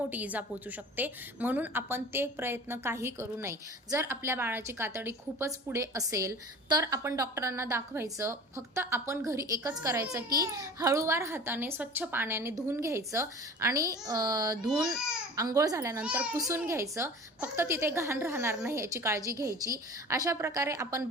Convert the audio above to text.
मोठी इजा पोचू शकते, म्हणून आपण ते प्रयत्न काही करू नये. जर आपल्या बाळाची कातडी खूपच पुढे असेल तर आपण डॉक्टरांना दाखवायचं. फक्त आपण घरी एकच करायचं की हळूवार हाताने स्वच्छ पाण्याने धुवून घ्यायचं आणि धुवून आंघोळ झाल्यानंतर पुसून घ्यायचं. फक्त तिथे घाण राहणार नाही याची काळजी घ्यायची. अशा प्रकारे आपण.